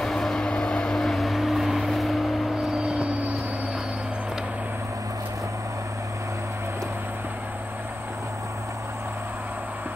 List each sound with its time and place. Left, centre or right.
0.0 s vehicle: centre
0.9 s vehicle: centre
2.5 s vehicle: right